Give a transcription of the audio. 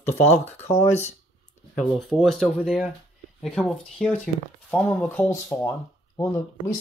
The fog cars. We have a little forest over there. We come over here to Farmer McColl's farm, one of the least